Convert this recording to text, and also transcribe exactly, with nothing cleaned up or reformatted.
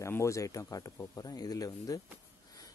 EMBOSS item காட்ட போகிறேன். இதில் வந்து.